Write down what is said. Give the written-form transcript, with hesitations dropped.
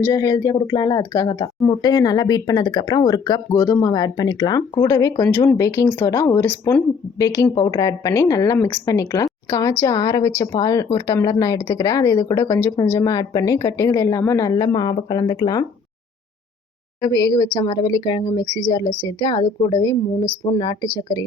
கொஞ்சம் ஹெல்த்தியாக கொடுக்கலாம்ல, அதுக்காக தான். முட்டையை நல்லா பீட் பண்ணதுக்கப்புறம் ஒரு கப் கோதுமை மாவு ஆட் பண்ணிக்கலாம். கூடவே கொஞ்சம் பேக்கிங் சோடா, ஒரு spoon baking powder add பண்ணி நல்லா மிக்ஸ் பண்ணிக்கலாம். காய்ச்சி ஆற வச்ச பால் ஒரு டம்ளர் நான் எடுத்துக்கிறேன். அதை இது கூட கொஞ்சம் கொஞ்சமாக ஆட் பண்ணி கட்டிகள் இல்லாமல் நல்லா மாவு கலந்துக்கலாம். வேக வச்ச மரவள்ளி கிழங்கு மிக்சி ஜாரில் சேர்த்து அது கூடவே 3 ஸ்பூன் நாட்டு சர்க்கரை.